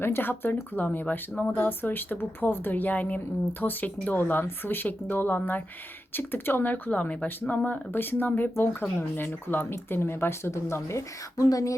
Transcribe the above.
Önce haplarını kullanmaya başladım ama daha sonra işte bu powder, yani toz şeklinde olan, sıvı şeklinde olanlar çıktıkça onları kullanmaya başladım. Ama başından beri Wonka'nın ürünlerini kullandım. İlk denemeye başladığımdan beri. Bunu da niye